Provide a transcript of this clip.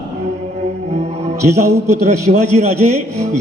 जिजाऊ पुत्र शिवाजी राजे.